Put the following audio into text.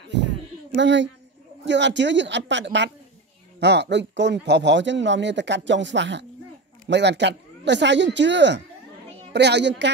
ហ្នឹងហើយយើងអត់ជឿយើងអត់បដិបត្តិហ៎ដូចកូនប្រុសប្រុសអញ្ចឹងនាំគ្នាទៅកាត់ចុងស្វាសមិនបានកាត់ដោយសារយើងជឿព្រះឲ្យយើងកាត់។